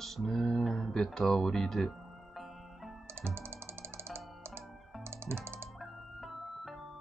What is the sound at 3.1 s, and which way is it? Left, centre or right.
Music, right.